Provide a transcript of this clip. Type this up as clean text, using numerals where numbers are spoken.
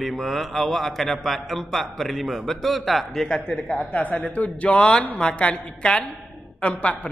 5, awak akan dapat 4/5. Betul tak dia kata dekat atas sana tu John makan ikan 4/5?